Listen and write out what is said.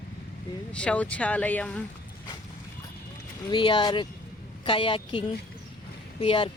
శౌచాలయం. We are kayaking, we are.